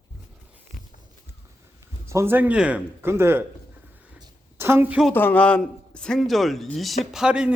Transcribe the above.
선생님, 근데 창표당한 생절 28인.